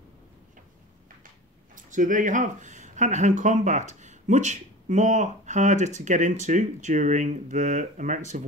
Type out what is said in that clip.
So there you have hand-to-hand combat. Much more harder to get into during the American Civil